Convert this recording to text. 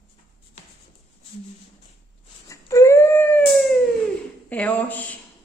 Όχι.